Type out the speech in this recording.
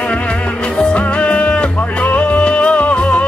Сердце поет.